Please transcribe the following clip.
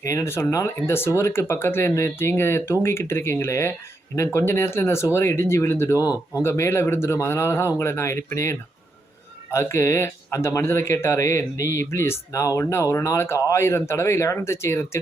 ஏன்னு சொன்னால், இந்த சுவருக்கு பக்கத்தில் என்ன நீங்கள் தூங்கிக்கிட்டு இருக்கீங்களே, இன்னும் கொஞ்ச நேரத்தில் இந்த சுவரை இடிஞ்சு விழுந்துடும், உங்கள் மேலே விழுந்துடும், அதனால தான் உங்களை நான் எழுப்பினேன். அதுக்கு அந்த மனிதரை கேட்டாரே, நீ இப்லீஸ், நான் ஒன்றா ஒரு நாளுக்கு 1000 தடவை லானத்து செய்கிறேன்.